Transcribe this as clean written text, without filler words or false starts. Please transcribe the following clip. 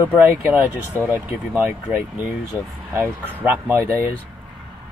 Break, and I just thought I'd give you my great news of how crap my day is.